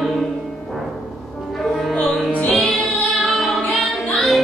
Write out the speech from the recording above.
Und ihre Augen.